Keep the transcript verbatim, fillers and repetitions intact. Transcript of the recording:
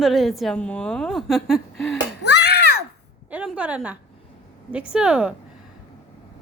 হয়েছে আম্মু। এরম করে না, দেখছো?